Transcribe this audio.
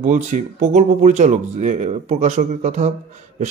বলছি প্রকল্প পরিচালক, যে প্রকাশকের কথা।